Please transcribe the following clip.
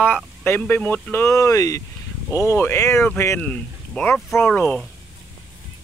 เต็มไปหมดเลย โอ้ Elephant buffalo.